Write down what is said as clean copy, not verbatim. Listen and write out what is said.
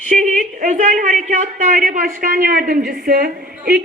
Şehit Özel Harekat Daire Başkan Yardımcısı.